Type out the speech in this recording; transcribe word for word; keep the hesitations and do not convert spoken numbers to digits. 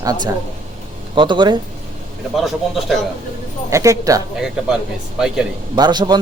আচ্ছা, কত করে? এটা বারোশো পঞ্চাশ টাকা। এক একটা? এক একটা পার পিস, পাইকারি। বারোশো।